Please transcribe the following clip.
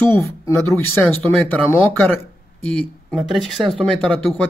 Suv, na drugih 700 metara mokar i na trećih 700 metara te uhvati.